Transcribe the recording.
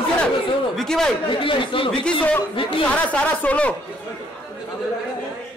विकी भाई, विकी सारा सारा सोलो।